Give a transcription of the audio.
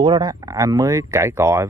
Đó đó, anh mới cãi cọ.